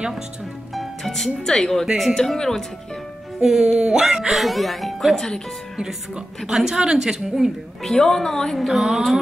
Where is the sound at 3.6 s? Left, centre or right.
Right.